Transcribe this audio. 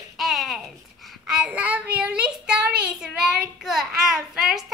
End. I love you. This story is very good. I'm first.